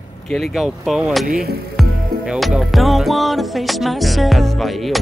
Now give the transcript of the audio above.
Aquele galpão ali é o galpão da Casas Bahia.